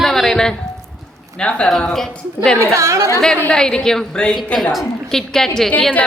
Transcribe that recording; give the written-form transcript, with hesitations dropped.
എന്താ പറയണേ? ഞാൻ ഫെറാറോ. ഇതെന്തായിരിക്കും? ബ്രേക്ക് അല്ല. കിറ്റ്കാറ്റ്. ഈ എന്താ?